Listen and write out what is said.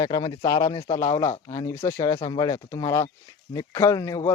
एकरामध्ये चारा नुसता लावला आणि 20 शेळ्या सांभाळल्या तर तुम्हाला निखळ निव्वळ.